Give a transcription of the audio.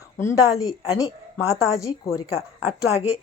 ఉండాలి అని మాతాజీ కోరిక. అట్లాగే.